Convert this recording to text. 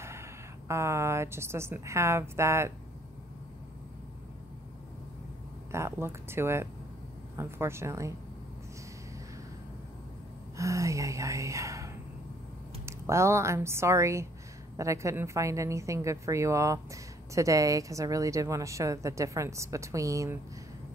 It just doesn't have that look to it, unfortunately. Ay, ay, ay. Well, I'm sorry that I couldn't find anything good for you all today, because I really did want to show the difference between